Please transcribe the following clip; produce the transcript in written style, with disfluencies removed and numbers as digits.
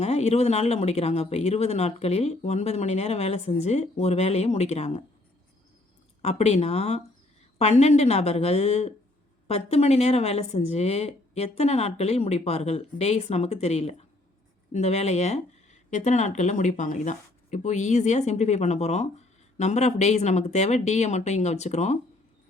20 நாளில் முடிக்கிறாங்க. அப்போ 20 நாட்களில் 9 மணி நேரம் வேலை செஞ்சு ஒரு வேலையை முடிக்கிறாங்க. அப்படின்னா 12 நபர்கள் 10 மணி நேரம் வேலை செஞ்சு எத்தனை நாட்களில் முடிப்பார்கள்? டேஸ் நமக்கு தெரியல. இந்த வேலையை எத்தனை நாட்களில் முடிப்பாங்க? இதான் இப்போது ஈஸியாக சிம்பிளிஃபை பண்ண போகிறோம். Number of days நமக்கு தேவை. டியை மட்டும் இங்கே வச்சுக்கிறோம்.